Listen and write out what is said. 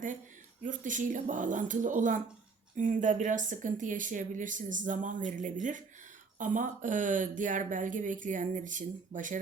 Yurt dışı ile bağlantılı olan da biraz sıkıntı yaşayabilirsiniz. Zaman verilebilir. Ama diğer belge bekleyenler için başarı.